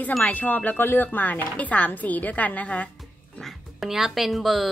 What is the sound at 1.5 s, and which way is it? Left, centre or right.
Speech, left.